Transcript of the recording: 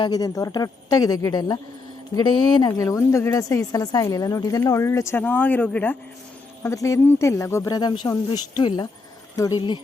ಆಗಿದೆ ಅಂತ ಒರಟೊಟ್ಟಾಗಿದೆ ಗಿಡ ಎಲ್ಲ. ಗಿಡ ಏನಾಗಲಿಲ್ಲ, ಒಂದು ಗಿಡ ಸಹ ಈ ಸಲ ಸಾಯಲಿಲ್ಲ ನೋಡಿ. ಇದೆಲ್ಲ ಒಳ್ಳೆ ಚೆನ್ನಾಗಿರೋ ಗಿಡ, ಅದರಲ್ಲಿ ಎಂತಿಲ್ಲ, ಗೊಬ್ಬರದ ಅಂಶ ಒಂದಿಷ್ಟು ಇಲ್ಲ ನೋಡಿ ಇಲ್ಲಿ.